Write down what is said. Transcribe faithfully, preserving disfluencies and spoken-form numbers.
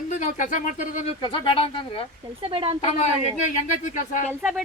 ನಾವು ಕೆಲಸ ಮಾಡ್ತಿರೋದು, ನೀವು ಕೆಲಸ ಬೇಡ ಅಂತಂದ್ರೆ ಕೆಲಸ ಬೇಡ ಅಂತ ಇಲ್ಲ ನಾವು. ಹೆಂಗ ಹೆಂಗೈತಿ ಕೆಲಸ? ಕೆಲಸ ಬೇಡ.